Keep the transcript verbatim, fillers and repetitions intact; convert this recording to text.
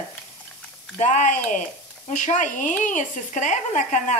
Dá é, um joinha, se inscreve no canal.